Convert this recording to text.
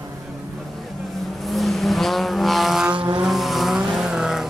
(no speech)